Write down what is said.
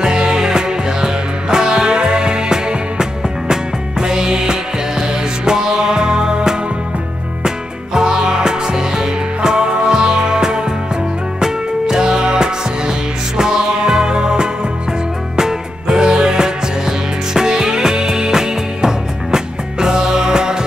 Land of mine, make us one. Parks and ponds, ducks and swans, birds and trees, blood.